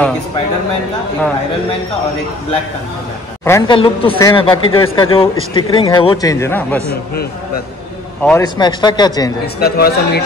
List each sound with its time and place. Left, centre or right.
3.4 s a man's voice: centre
8.2 s a man's voice: centre
9.6 s a man's voice: left